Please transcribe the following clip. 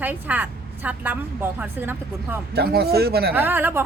ชัยชาติ ชัดล้ำ บอกฮอดชื่อนามสกุลพร้อม จำฮอดชื่อมันน่ะนะ เออ แล้วบอก